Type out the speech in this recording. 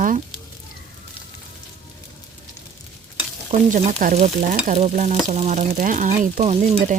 கொஞ்சமாக கருவேப்பிலை நான் சொல்ல மறந்துட்டேன். ஆனால் இப்போ வந்து இந்த டைம்.